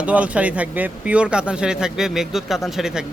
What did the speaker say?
দোয়াল শাড়ি থাকবে, পিওর কাতান শাড়ি থাকবে, মেঘদূত কাতান শাড়ি থাকবে।